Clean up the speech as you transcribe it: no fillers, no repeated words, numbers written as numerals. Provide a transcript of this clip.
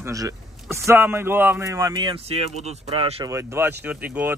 Самый главный момент, все будут спрашивать, 24 год.